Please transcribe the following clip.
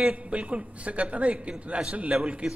एक बिल्कुल जिसे कहते हैं ना, एक इंटरनेशनल लेवल की।